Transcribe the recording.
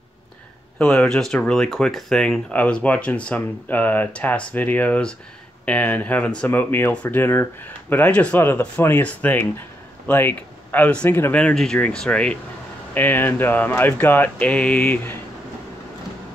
Hello, just a really quick thing. I was watching some TAS videos and having some oatmeal for dinner, but I just thought of the funniest thing. Like, I was thinking of energy drinks, right? And I've got a